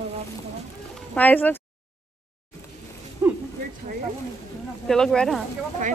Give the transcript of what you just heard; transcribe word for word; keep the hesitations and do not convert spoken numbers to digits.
My eyes look. They look red, huh?